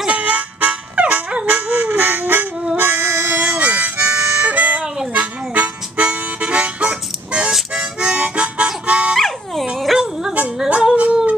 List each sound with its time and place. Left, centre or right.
0.1 s dog: right
3.3 s harmonica: right
9.1 s dog: centre
10.7 s a sound: centre